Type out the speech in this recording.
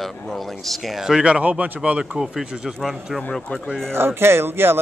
Rolling scan. So you got a whole bunch of other cool features. Just run through them real quickly here. Okay, yeah.